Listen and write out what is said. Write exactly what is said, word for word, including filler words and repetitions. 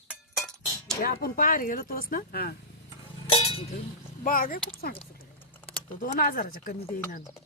ते आपण पाहायला गेलो तोच ना. हा. बागे खूप सांगत होते. तो दोन हजाराच्या कमी देईना.